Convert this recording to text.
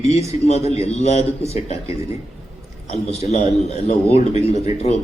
ಇಡೀ ಸಿನಿಮಾದಲ್ಲಿ ಎಲ್ಲದಕ್ಕೂ ಸೆಟ್ ಹಾಕಿದ್ದೀನಿ. ಆಲ್ಮೋಸ್ಟ್ ಎಲ್ಲ ಎಲ್ಲ ಓಲ್ಡ್ ಬೆಂಗಳೂರು ರೆಟ್ರೋ.